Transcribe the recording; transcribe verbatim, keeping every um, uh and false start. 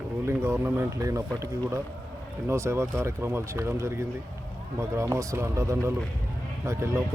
Ruling government లేనప్పటికీ కూడా ఎన్నో సేవా కార్యక్రమాలు చేయడం జరిగింది. మా గ్రామస్తుల అండదండలు నాకు ఎల్లప్పుడూ.